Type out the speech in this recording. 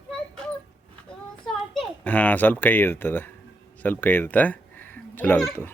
ಹಾಂ, ಸ್ವಲ್ಪ ಕೈ ಇರ್ತದೆ, ಸ್ವಲ್ಪ ಕೈ ಇರುತ್ತೆ, ಚಲೋ ಆಗುತ್ತೆ.